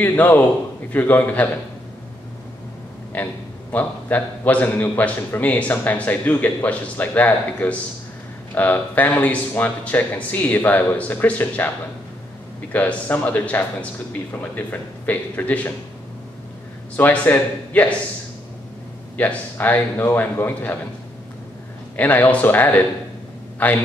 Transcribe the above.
You know if you're going to heaven? And, well, that wasn't a new question for me. Sometimes I do get questions like that because families want to check and see if I was a Christian chaplain, because some other chaplains could be from a different faith tradition. So I said, yes, yes, I know I'm going to heaven. And I also added, I